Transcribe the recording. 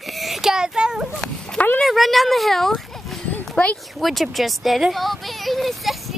Guys, I'm gonna run down the hill like Woodchip just did.